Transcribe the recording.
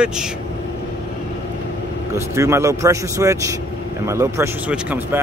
Goes through my low pressure switch, and my low pressure switch comes back.